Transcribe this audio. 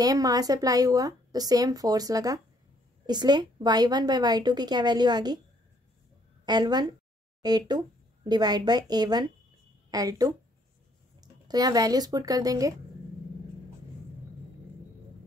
Same mass apply हुआ तो same force लगा, इसलिए y1 by y2 की क्या वैल्यू आ गई, L1 A2 divide by A1 L2। तो यहाँ वैल्यूज पुट कर देंगे।